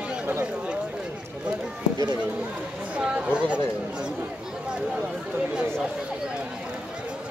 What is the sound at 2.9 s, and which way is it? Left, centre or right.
Chatter, centre.